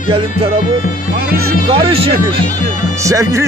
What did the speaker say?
Gelin tarafı karışık. Sevgili